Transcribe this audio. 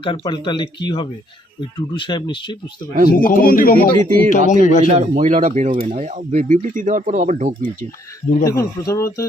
সরকার পাল্টালে কি হবে ওই টুডু সাহেব নিশ্চয়ই বুঝতে পারছেন। মুখ্যমন্ত্রী বিবৃতি, রাতে মহিলারা বেরোবে না, বিবৃতি দেওয়ার পরও আবার ঢোক মিলছে। দেখুন, প্রথমত।